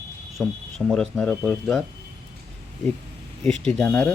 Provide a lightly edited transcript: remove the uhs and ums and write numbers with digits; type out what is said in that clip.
समोर असणारं प्रवेशद्वार, एक ST जाणारं.